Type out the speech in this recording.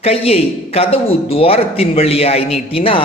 கையை கதவு துவாரத்தின் வழியாய் நீட்டினார்.